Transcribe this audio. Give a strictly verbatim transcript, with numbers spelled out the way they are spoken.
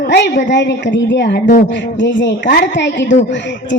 એ બધાને કરી દે હાદો, જય જયકાર થાય કીધું. જે.